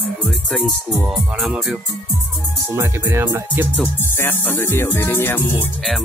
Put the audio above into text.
Với kênh của Hoàng Nam Audio. Hôm nay thì bên em lại tiếp tục test và giới thiệu đến anh em một em.